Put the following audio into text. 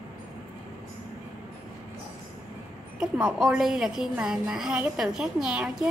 Cách một ô ly là khi mà hai cái từ khác nhau chứ.